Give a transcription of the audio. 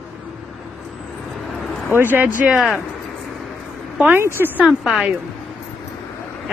Hoje é dia Point Sampaio.